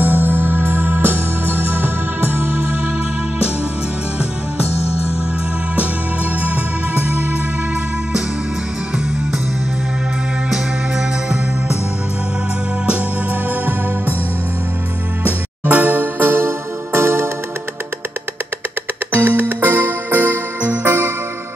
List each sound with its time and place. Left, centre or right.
0.0 s music: right
6.4 s music: right
10.5 s music: centre
12.8 s music: centre
15.2 s music: right
19.1 s music: right